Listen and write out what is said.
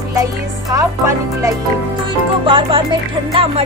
पिलाइए, साफ पानी पिलाइए। तो इनको बार बार में ठंडा मत।